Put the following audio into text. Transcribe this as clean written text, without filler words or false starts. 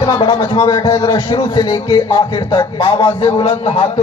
इतना बड़ा मजमा बैठा है, जरा शुरू से लेके आखिर तक बावाज़ बुलंद हाथ।